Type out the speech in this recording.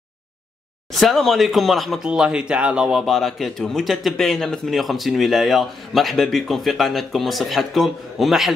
السلام عليكم ورحمة الله تعالى وبركاته، متتبعينا من 58 ولاية، مرحبا بكم في قناتكم وصفحتكم ومحل.